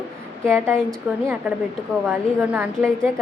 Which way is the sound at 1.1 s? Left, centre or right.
Centre.